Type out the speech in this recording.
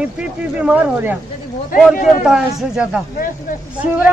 P P बीमार हो रहा और क्या बताया इससे ज्यादा।